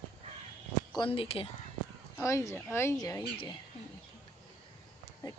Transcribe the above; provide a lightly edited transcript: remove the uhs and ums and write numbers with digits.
কোন দিকে? ওই যে, ওই যে, ওই যে।